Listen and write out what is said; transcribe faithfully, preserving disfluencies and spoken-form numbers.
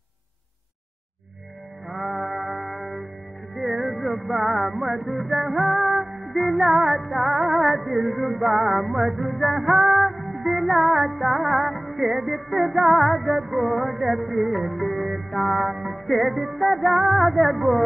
दिलरुबा मधुर हा दिलाचा, दिलरुबा मधुर हा दिलाचा, छेडित राग गोड प्रियतेचा, छेडित राग गोड.